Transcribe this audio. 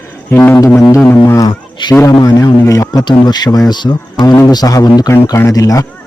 ಇನ್ನೊಂದು ಬಂದು ನಮ್ಮ ಶ್ರೀರಾಮ ಆನೆ, ಅವನಿಗೆ 71 ವರ್ಷ ವಯಸ್ಸು. ಅವನಿಗೂ ಸಹ ಒಂದು ಕಣ್ಣು ಕಾಣೋದಿಲ್ಲ.